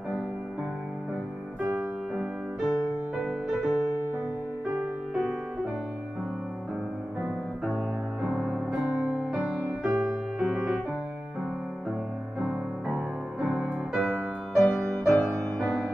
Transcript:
(no speech)